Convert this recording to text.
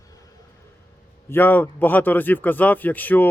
Я багато разів казав, якщо